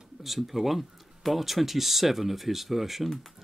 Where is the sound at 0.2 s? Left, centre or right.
Centre.